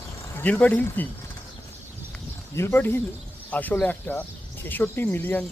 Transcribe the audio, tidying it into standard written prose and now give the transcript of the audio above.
Gilbert hill কি? Gilbert hill আসলে একটা 66 মিলিয়ন।